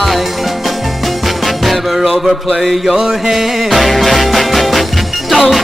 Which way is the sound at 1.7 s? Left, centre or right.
Centre.